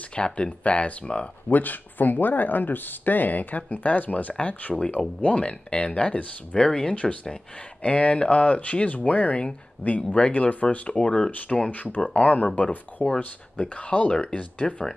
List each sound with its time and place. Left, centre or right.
0.1 s speech: left
1.5 s speech: left
4.4 s speech: left
7.8 s speech: left
11.0 s speech: left
12.6 s speech: left